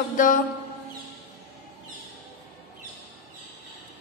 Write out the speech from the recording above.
શબ્દ.